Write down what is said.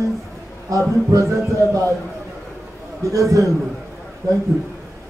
Are being presented by the Ezero. Thank you.